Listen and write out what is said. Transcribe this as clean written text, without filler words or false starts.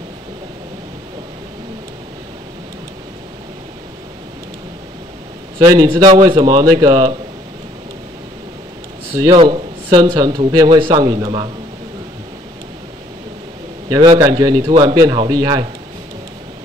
所以你知道为什么那个使用生成图片会上瘾了吗？有没有感觉你突然变好厉害？